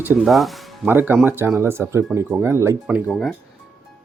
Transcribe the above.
பிடிச்சிருந்தா மறக்காமல் சேனலை சப்ஸ்கிரைப் பண்ணிக்கோங்க, லைக் பண்ணிக்கோங்க.